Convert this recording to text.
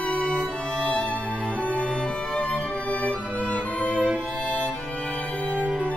(no speech)